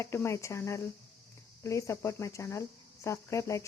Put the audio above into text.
Back to my channel. Please support my channel. Subscribe, like.